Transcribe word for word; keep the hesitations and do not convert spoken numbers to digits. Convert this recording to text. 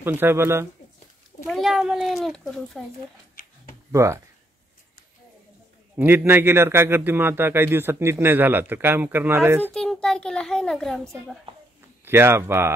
पण साहेबाला? म्हणले आम्हाला हे नीट करून पाहिजे. बर, नीट नाही केल्यावर काय करते मग आता? काही दिवसात नीट नाही झाला तर काय करणार आहे? अजून तीन तारखेला आहे ना ग्रामसभा. क्या बात.